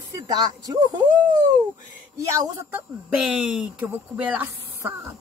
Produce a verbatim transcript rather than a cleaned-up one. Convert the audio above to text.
Cidade. Uhul! E a outra também, que eu vou comer assado.